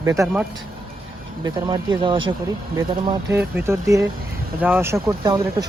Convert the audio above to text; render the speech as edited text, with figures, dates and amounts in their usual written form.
বেতার মাঠ দিয়ে যাওয়া আসা করি। বেতার মাঠের ভিতর দিয়ে যাওয়া আসা করতে আমাদের একটু।